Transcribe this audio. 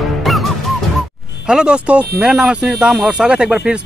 Hello दोस्तों, मेरा नाम है सुनील ताम और स्वागत है एक बार फिर।